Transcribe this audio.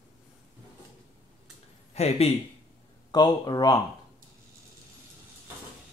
Hey B, go around.